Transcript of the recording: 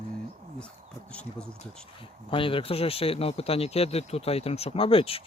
Jest praktycznie bezużyteczny. Panie dyrektorze, jeszcze jedno pytanie. Kiedy tutaj ten PSZOK ma być?